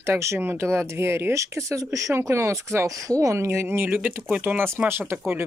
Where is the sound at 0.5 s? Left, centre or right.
Right.